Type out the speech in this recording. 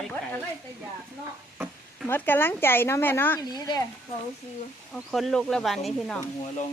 เบิดอะไรแต่อยากเนาะ หมดกำลังใจเนาะแม่เนาะ อีหลีเด้เขาซื้อ โอ้ขนลุกแล้วบัดนี้พี่น้อง หัวลง